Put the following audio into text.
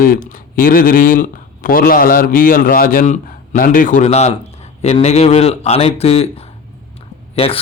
இறுதியில் பொருளாளர் VL Rajan நன்றி கூறினார். இந்நிகழ்வில் அனைத்து எக்ஸ்.